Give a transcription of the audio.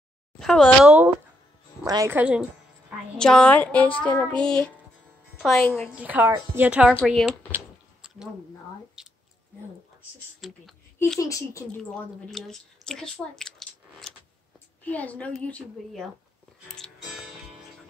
Hello, my cousin John is gonna be playing a guitar for you. No, I'm not. No, so stupid. He thinks he can do all the videos, but guess what? He has no YouTube video.